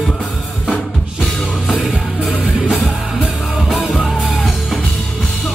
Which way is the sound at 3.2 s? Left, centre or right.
Centre.